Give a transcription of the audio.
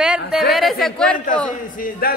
De ver ese cuerpo.